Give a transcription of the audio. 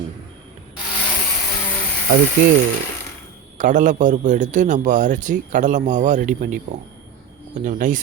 அதுக்கு கடலை பருப்பு எடுத்து நம்ம அரைச்சி கடலை மாவாக ரெடி பண்ணிப்போம். கொஞ்சம் நைஸ்.